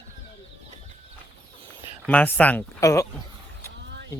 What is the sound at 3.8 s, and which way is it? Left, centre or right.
Vehicle, right.